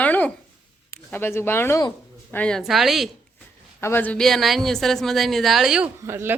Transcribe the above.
બાણું, આ બાજુ બાણું, અહીંયા જાળી, આ બાજુ બે નાની સરસ મજાની જાળીયું એટલે.